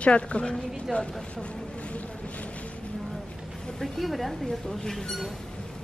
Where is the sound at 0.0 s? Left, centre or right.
Left.